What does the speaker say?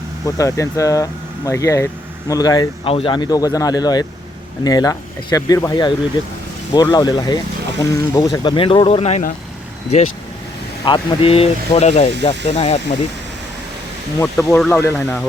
होतं त्यांचं हे आहेत, मुलगा आहे. आम्ही दोघंजण आलेलो आहेत न्यायला. शब्बीर भाई आयुर्वेदिक बोर्ड लावलेला आहे, आपण बघू शकता. मेन रोडवर नाही ना, जस्ट आतमध्ये थोडाच आहे, जास्त नाही आतमध्ये. मोठं बोर्ड लावलेलं आहे ना. हो.